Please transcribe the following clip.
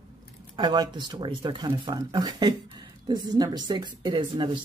I like the stories. They're kind of fun. Okay, this is number 6. It is another